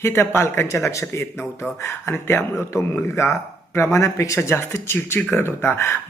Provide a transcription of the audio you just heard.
हे त्या पालकांच्या लक्षात येत नव्हतं आणि त्यामुळं तो मुलगा प्रमाणापेक्षा जास्त चिडचिड करत होता.